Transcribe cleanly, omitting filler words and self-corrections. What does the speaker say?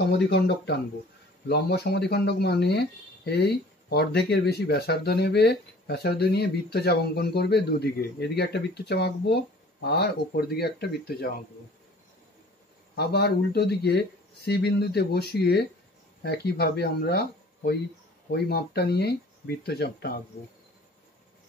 সমদ্বিখণ্ডক টানবো। লম্ব সমদ্বিখণ্ডক মানে এই অর্ধেকের বেশি ব্যাসার্ধ নেবে, ব্যাসার্ধ নিয়ে বৃত্তচাপ অঙ্কন করবে দুদিকে। এদিকে একটা বৃত্তচাপ আঁকবো আর ওপর দিকে একটা বৃত্তচাপ আঁকবো। আবার উল্টো দিকে সি বিন্দুতে বসিয়ে একইভাবে আমরা ওই মাপটা নিয়েই বৃত্তচাপটা আঁকবো।